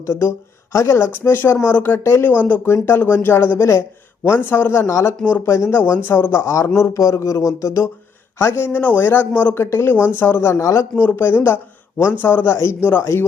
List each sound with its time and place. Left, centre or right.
0.0 s speech: left
2.4 s speech: left
4.9 s speech: left
8.4 s speech: left
9.6 s speech: left
9.9 s speech: left
10.6 s speech: left
10.9 s speech: left